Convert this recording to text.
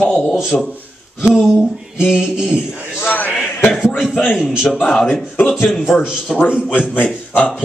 Because of who he is. There are three things about him. Look in verse 3 with me.